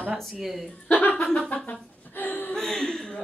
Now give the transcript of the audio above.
That's you.